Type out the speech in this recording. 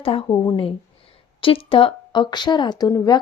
होऊ नये. चित्त अक्षरातून.